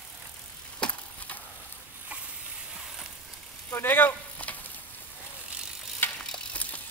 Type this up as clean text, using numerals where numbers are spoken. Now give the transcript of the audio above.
Go, Nico.